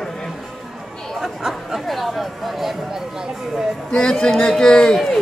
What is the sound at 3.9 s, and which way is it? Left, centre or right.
A man's voice, centre.